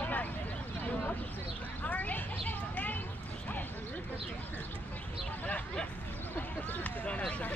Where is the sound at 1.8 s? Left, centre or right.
Left.